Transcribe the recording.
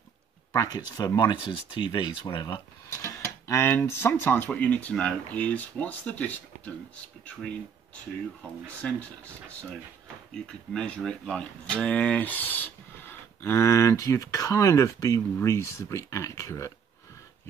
brackets for monitors, TVs, whatever. And sometimes what you need to know is what's the distance between two hole centers. So you could measure it like this, and you'd kind of be reasonably accurate.